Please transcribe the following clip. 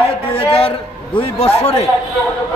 2002 বছরে।